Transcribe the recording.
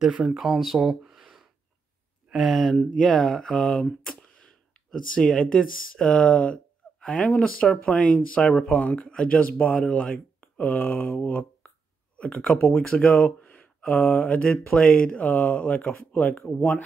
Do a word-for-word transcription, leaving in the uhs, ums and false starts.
different console. And yeah, um, let's see. I did. Uh, I am gonna start playing Cyberpunk. I just bought it like, uh, like a couple weeks ago. Uh, I did play uh like a like one.